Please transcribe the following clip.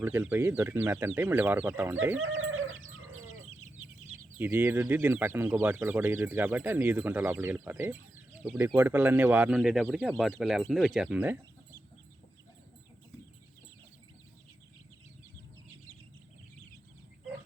లోపలికి వెళ్ళిపోయి దొరికిన మేత అంటే మళ్ళీ వారకొస్తా ఉంటాయి. ఇది ఈదుద్ది, దీని పక్కన ఇంకో బాతుపిల్ల కూడా ఈదుద్ది కాబట్టి అన్ని ఈదుకుంటా లోపలికి వెళ్ళిపోతాయి. ఇప్పుడు ఈ కోడిపిల్లన్నీ వారం ఉండేటప్పటికి ఆ బాతుపిల్ల వెళ్తుంది, వచ్చేస్తుంది.